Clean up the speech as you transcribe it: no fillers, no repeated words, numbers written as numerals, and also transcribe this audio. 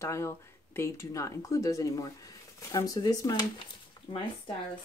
Style, they do not include those anymore. So this month, my stylist